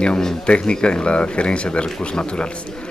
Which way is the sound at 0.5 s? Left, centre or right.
Left.